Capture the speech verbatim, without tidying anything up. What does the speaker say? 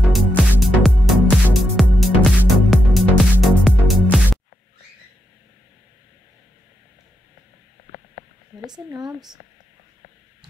What is it, Knobs?